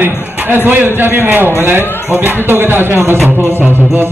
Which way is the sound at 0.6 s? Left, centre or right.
Right.